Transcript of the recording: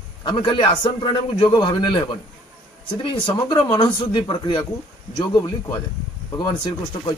ଆମେ ଖାଲି ଆସନ ପ୍ରାଣାୟାମକୁ ଯୋଗ ଭାବିନେଲେ ହେବନି। ସେଥିପାଇଁ ସମଗ୍ର ମନଃଶୁଦ୍ଧି ପ୍ରକ୍ରିୟାକୁ ଯୋଗ ବୋଲି କୁହାଯାଏ। ଭଗବାନ ଶ୍ରୀକୃଷ୍ଣ।